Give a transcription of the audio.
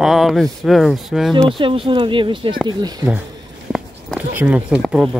Ali sve u svemu. Sve u svemu smo na vrijeme sve stigli. Da. Tu ćemo sad probati.